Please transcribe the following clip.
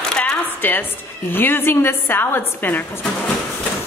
Fastest using the salad spinner.